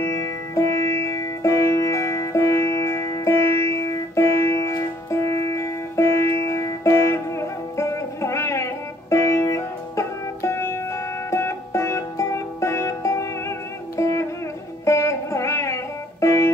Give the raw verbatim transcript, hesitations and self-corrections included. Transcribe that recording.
(no speech)